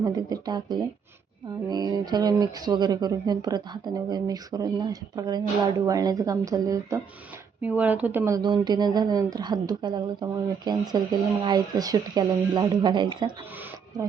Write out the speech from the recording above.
मध्ये ते टाकले आणि सगळे मिक्स वगैरे करून घेऊन परत हाताने वगैरे मिक्स करून ना अशा प्रकारे लाडू वळण्याचं काम चाललेलं होतं. मी वळत होते, मला 2-3 झाल्यानंतर हात दुखायला लागला, त्यामुळे मी कॅन्सल केलं. मग आईचा शूट केला मी लाडू वळायचा. तर.